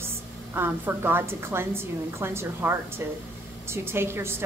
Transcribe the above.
For God to cleanse you and cleanse your heart, to take your stuff.